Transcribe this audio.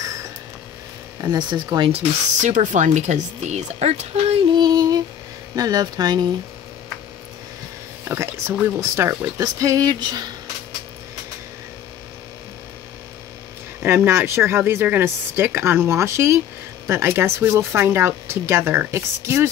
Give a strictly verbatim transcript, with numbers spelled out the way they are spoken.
And this is going to be super fun because these are tiny. And I love tiny. Okay, so we will start with this page. And I'm not sure how these are gonna stick on washi, but I guess we will find out together. Excuse